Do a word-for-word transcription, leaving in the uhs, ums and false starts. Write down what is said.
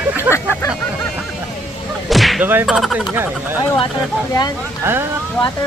Dubai Fountain nga eh. Ay, waterfall yan. Ah, Water.